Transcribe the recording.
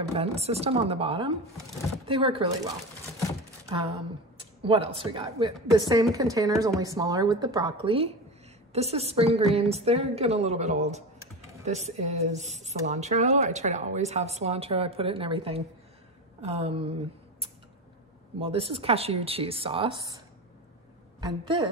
Vent system on the bottom. They work really well. What else we got? The same containers, only smaller with the broccoli. This is spring greens. They're getting a little bit old. This is cilantro. I try to always have cilantro. I put it in everything. Well, this is cashew cheese sauce. And this